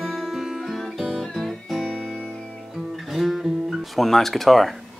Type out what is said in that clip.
It's one nice guitar.